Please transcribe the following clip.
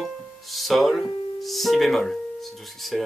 Sol, Si bémol. C'est